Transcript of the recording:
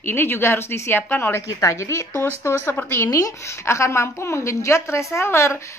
Ini juga harus disiapkan oleh kita. Jadi tools-tools seperti ini akan mampu menggenjot reseller.